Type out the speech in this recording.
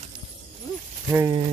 Hei.